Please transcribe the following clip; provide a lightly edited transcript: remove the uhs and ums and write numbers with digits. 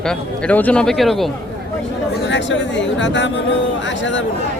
এটা ওজন হবে কিরকম? ওজন 100 কেজি, ওটার দাম হলো 80,000।